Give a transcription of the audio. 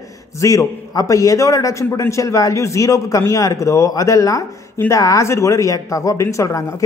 0. அப்போ எதோட reduction potential value 0க்கு கம்மியாக இருக்குதோ அதெல்லாம் இந்த ஆசிட் கூட ரியாக்ட் ஆகும் அப்படின்னு சொல்கிறாங்க. ஓகே.